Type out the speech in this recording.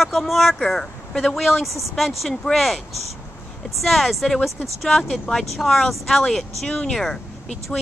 Marker for the Wheeling Suspension Bridge. It says that it was constructed by Charles Eliot Jr. Between